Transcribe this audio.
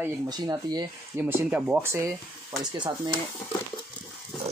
एक मशीन आती है, ये मशीन का बॉक्स है और इसके साथ में।